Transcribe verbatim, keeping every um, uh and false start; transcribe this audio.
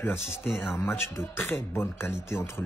Pu assister à un match de très bonne qualité entre